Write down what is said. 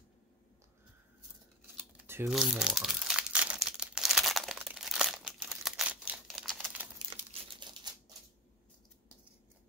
Two more.